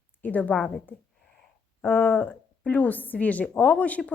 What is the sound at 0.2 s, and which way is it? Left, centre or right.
Speech, left.